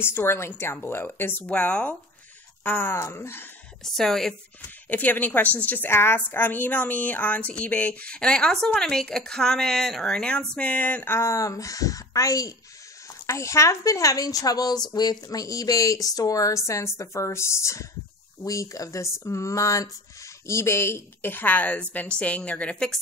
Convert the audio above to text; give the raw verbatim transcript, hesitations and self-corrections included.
Store link down below as well. Um, so if, if you have any questions, just ask. Um, email me onto eBay. And I also wanna make a comment or announcement. Um, I, I have been having troubles with my eBay store since the first week of this month. eBay has been saying they're gonna fix